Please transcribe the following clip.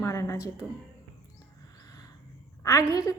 মারা না যেত। আগের।